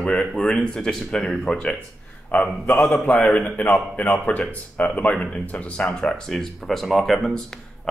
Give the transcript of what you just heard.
We're an interdisciplinary project. The other player in our project at the moment in terms of Soundtracs is Professor Mark Edmonds.